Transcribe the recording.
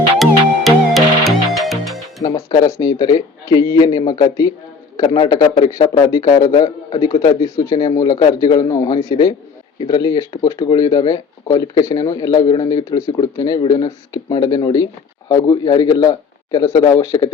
ನಮಸ್ಕಾರ ಸ್ನೇಹಿತರೆ, ಕೆಇಎ ನೇಮಕಾತಿ ಕರ್ನಾಟಕ ಪರೀಕ್ಷಾ ಪ್ರಾಧಿಕಾರದ ಅಧಿಕೃತ ಅಧಿಸೂಚನೆಯ ಮೂಲಕ ಅರ್ಜಿಗಳನ್ನು ಆಹ್ವಾನಿಸಿದೆ. ಇದರಲ್ಲಿ ಎಷ್ಟು ಪೋಸ್ಟುಗಳು ಇದ್ದಾವೆ, ಕ್ವಾಲಿಫಿಕೇಶನ್ ಏನು, ಎಲ್ಲ ವಿವರಣೆಯೊಂದಿಗೆ ತಿಳಿಸಿಕೊಡುತ್ತೇನೆ. ವಿಡಿಯೋನ ಸ್ಕಿಪ್ ಮಾಡದೆ ನೋಡಿ. ಹಾಗೂ ಯಾರಿಗೆಲ್ಲ ಕೆಲಸದ ಅವಶ್ಯಕತೆ.